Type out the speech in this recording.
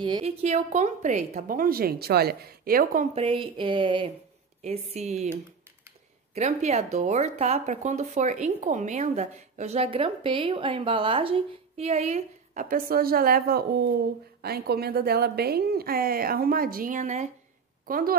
E que eu comprei, tá bom, gente? Olha, eu comprei esse grampeador, tá? Pra quando for encomenda, eu já grampeio a embalagem e aí a pessoa já leva a encomenda dela bem arrumadinha, né? Quando